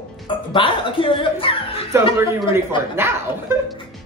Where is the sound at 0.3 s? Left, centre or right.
Centre.